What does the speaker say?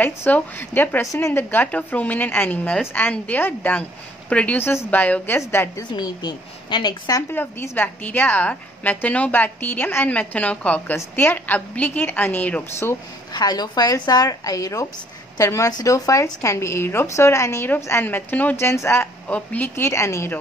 So they are present in the gut of ruminant animals and their dung produces biogas, that is methane. An example of these bacteria are Methanobacterium and Methanococcus. They are obligate anaerobes. So halophiles are aerobes, thermoacidophiles can be aerobes or anaerobes, and methanogens are obligate anaerobes.